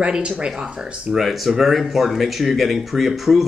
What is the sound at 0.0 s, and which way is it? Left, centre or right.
Speech, right.